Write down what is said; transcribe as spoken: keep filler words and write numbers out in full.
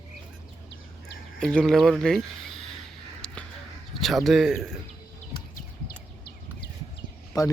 একজন লেবার নেই, ছাদে। পানি।